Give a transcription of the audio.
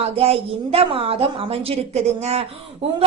இந்த மாதம் அமைஞ்சிருக்குதுங்க. உங்க